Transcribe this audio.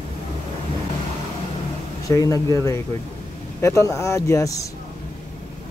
Siya yung nagre-record. Ito na-adjust.